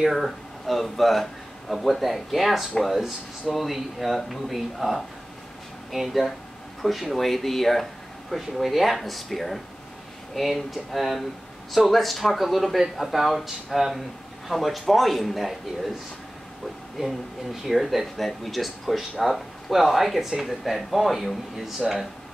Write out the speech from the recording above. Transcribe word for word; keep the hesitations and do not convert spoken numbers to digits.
Of, uh, of what that gas was slowly uh, moving up and uh, pushing away the uh, pushing away the atmosphere. And um, so let's talk a little bit about um, how much volume that is in, in here that, that we just pushed up. Well, I could say that that volume is uh,